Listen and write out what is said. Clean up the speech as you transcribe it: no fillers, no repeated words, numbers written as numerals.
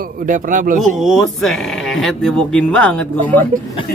Udah pernah belum sih? Buset, dibokin banget gua mah.